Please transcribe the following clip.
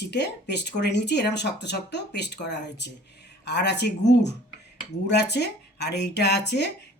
Paste করে নিয়েছি, এরকম শক্ত শক্ত পেস্ট করা হয়েছে। আর আছে গুড়, গুড় আছে। আর এইটা আছে।